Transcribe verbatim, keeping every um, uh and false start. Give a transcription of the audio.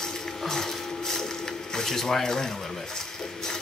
Which is why I ran a little bit.